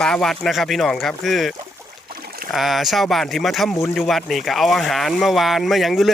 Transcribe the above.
าวัดนะครับ พี่น้องครับคือ ชาวบ้านที่มาทำบุญอยู่วัดนี่ก็เอาอาหารมาวานมาหยังอยู่เรื่อย